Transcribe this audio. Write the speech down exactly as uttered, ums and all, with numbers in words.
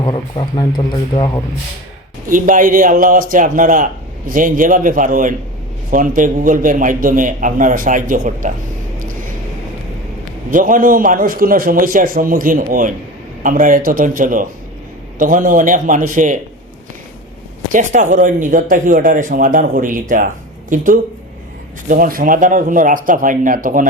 করুক, আপনার লাগি দোয়া করুন। ই বাইরে আল্লাহ ওয়াস্তে আপনারা যে যেভাবে পারেন ফোনপে, গুগল পের মাধ্যমে আপনারা সাহায্য করতা। যখনও মানুষ কোনো সমস্যার সম্মুখীন হন আমরা এত অঞ্চল, তখনও অনেক মানুষে চেষ্টা করেন নিজের থাকি ওটারে সমাধান করিলিতা, কিন্তু যখন সমাধানের কোনো রাস্তা পাইন না তখন।